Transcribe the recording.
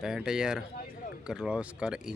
65,000, Kirloskar.